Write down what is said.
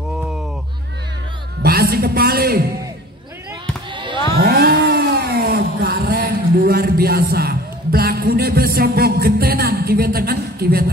Masih kembali. Oh, Gareng luar biasa. Blakune besombong gentenan kiwe tengen kiwe.